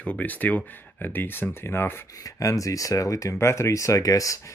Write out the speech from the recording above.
will be still decent enough. And these lithium batteries, I guess,